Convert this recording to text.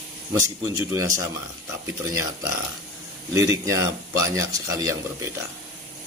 Meskipun judulnya sama, tapi ternyata liriknya banyak sekali yang berbeda.